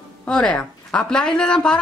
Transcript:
Ωραία. Απλά είναι ένα πάρα